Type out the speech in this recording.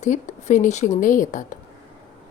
फिनिशिंगने येतात.